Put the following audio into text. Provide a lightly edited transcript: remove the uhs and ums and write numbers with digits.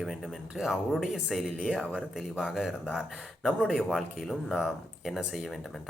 வேண்டும் என்று அவருடைய செயலிலேயே அவர் தெளிவாக இருந்தார். நம்மளுடைய வாழ்க்கையிலும் நாம் என்ன செய்ய வேண்டும் என்றால்,